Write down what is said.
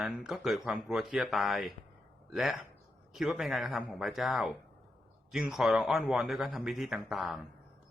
นั้นก็เกิดความกลัวที่จะตาย และคิดว่าเป็นการกระทำของพระเจ้า จึงขอร้องอ้อนวอนด้วยการทำพิธีต่างๆ